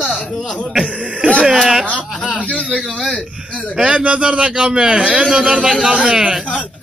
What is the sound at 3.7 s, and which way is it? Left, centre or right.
A man's voice, right.